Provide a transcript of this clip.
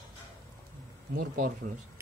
More powerful.